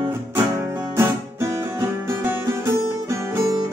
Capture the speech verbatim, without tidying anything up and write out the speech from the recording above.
(no speech)